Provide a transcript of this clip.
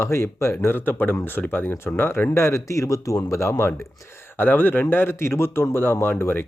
எப்போ நிறுத்தப்படும் சொல்லி பார்த்தீங்கன்னு சொன்னால் 2029ஆம் ஆண்டு. அதாவது 2029ஆம் ஆண்டு வரைக்கும்.